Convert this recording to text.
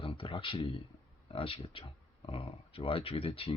상태를 확실히 아시겠죠. Y축의 대칭.